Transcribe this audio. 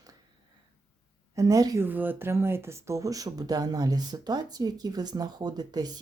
Енергію ви отримаєте з того, що буде аналіз ситуації, в якій ви знаходитесь.